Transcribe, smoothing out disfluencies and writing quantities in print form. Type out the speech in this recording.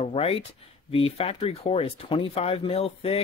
Right, the factory core is 25 mil thick.